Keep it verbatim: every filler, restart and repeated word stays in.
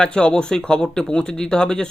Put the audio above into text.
কাছে অবশ্যই খবরটি পৌঁছে দিতে হবে যে।